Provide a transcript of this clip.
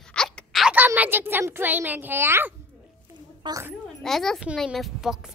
I got magic some cream in here. Oh, let's just name it Fox.